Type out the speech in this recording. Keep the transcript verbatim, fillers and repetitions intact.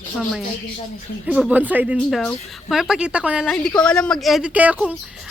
Mamaya. Nagbobonsai din daw. Mamaya pakita ko na lang. Hindi ko alam mag-edit kaya kung.